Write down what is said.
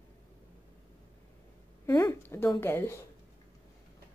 I don't get it.